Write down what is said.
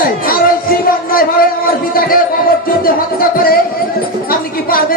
আর ওই শিব অন্যায় ভাবে আমার পিতাকে কবর যুদ্ধে হত্যা করে, আপনি কি পারবেন?